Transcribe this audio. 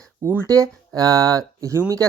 উল্টে হিউমিক।